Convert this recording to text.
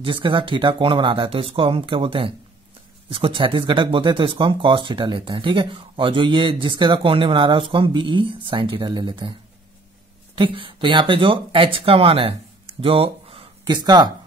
जिसके साथ थीटा कोण बना रहा है, तो इसको हम क्या बोलते हैं, इसको क्षैतिज घटक बोलते हैं, तो इसको हम कॉस थीटा लेते हैं, ठीक है। और जो ये जिसके साथ कोण नहीं बना रहा है उसको हम BE sine theta ले लेते हैं, ठीक। तो यहाँ पे जो h का मान है, जो किसका,